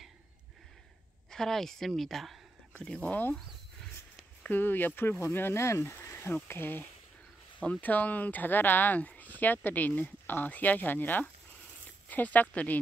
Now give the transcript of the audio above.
살아 있습니다. 그리고 그 옆을 보면은 이렇게 엄청 자잘한 씨앗들이 있는, 씨앗이 아니라 새싹들이.